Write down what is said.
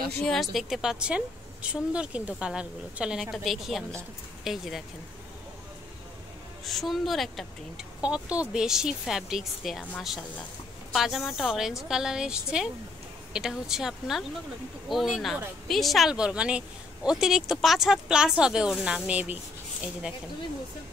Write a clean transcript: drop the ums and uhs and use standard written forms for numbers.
Viewers দেখতে পাচ্ছেন সুন্দর কিন্তু কালারগুলো। চলেন একটা দেখি আমরা। এই যে দেখেন সুন্দর একটা প্রিন্ট, কত বেশি ফ্যাব্রিক্স দেয়া মাশাআল্লাহ। পাজামাটা অরেঞ্জ কালার এসছে। এটা হচ্ছে আপনার ওড়না, বিশাল বড়, মানে অতিরিক্ত 5 হাত প্লাস হবে ওড়না মেবি। এই যে দেখেন।